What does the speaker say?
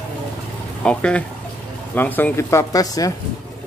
Oke, langsung kita tes ya.